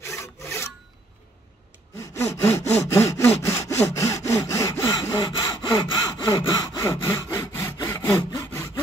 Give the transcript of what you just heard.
(no speech)